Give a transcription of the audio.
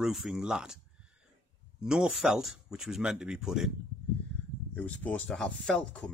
Roofing lat. No felt, which was meant to be put in. It was supposed to have felt come